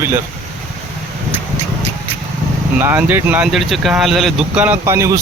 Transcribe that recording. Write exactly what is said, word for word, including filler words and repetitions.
Wheeler. Nanded नांदेडचे काय हाल झाले, दुकानात पाणी घुस.